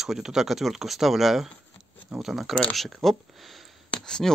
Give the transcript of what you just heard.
Вот так отвертку вставляю. Вот она, краешек. Оп. Снял.